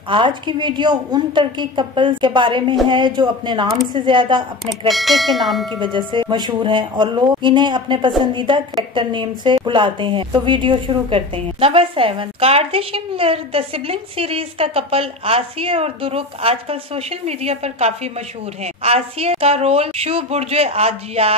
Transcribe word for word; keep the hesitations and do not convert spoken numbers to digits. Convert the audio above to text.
आज की वीडियो उन टर्की कपल्स के बारे में है जो अपने नाम से ज्यादा अपने करेक्टर के नाम की वजह से मशहूर हैं और लोग इन्हें अपने पसंदीदा करेक्टर नेम से बुलाते हैं। तो वीडियो शुरू करते हैं। Number seven, Kardeşimler the sibling series का कपल आसिया और दुरुक आजकल सोशल मीडिया पर काफी मशहूर हैं। आसिया का रोल शू बुर्ज आजिया।